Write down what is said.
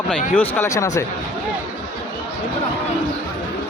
নাই, huge collection আছে।